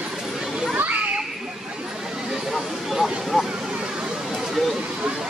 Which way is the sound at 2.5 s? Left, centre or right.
Centre.